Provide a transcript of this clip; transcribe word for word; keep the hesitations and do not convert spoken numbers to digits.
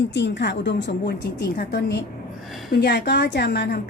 ริง ๆ ค่ะ อุดมสมบูรณ์จริง ๆ ค่ะต้นนี้ คุณยายก็จะมาทำ